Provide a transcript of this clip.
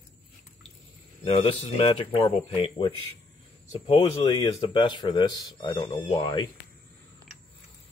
Now this is Magic Marble paint, which supposedly is the best for this. I don't know why.